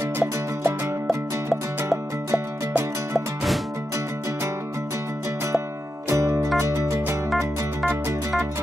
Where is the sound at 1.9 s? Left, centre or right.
Right.